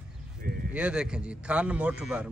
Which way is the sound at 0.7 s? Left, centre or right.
Centre.